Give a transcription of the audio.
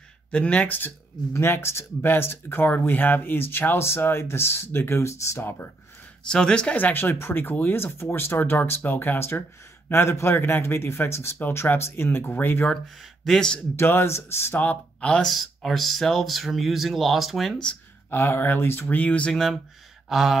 The next best card we have is Chaosai, the Ghost Stopper. So this guy's actually pretty cool. He is a 4-star dark spellcaster. Neither player can activate the effects of spell traps in the graveyard. This does stop us, ourselves, from using Lost Winds, or at least reusing them.